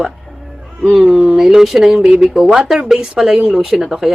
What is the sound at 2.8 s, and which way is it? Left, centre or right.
Speech, centre.